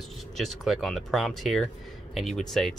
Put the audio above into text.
Just click on the prompt here and you would say